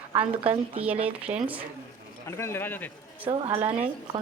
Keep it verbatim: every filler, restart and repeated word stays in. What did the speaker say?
అందుకని తీయలేదు friends. So అలానే.